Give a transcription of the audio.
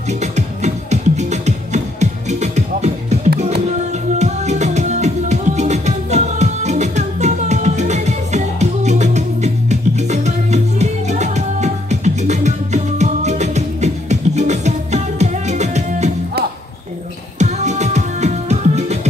Ok.